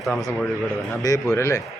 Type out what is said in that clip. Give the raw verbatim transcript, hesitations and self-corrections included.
താമസം കോഴിക്കോട് തന്നെ, ബേപ്പൂർ അല്ലേ?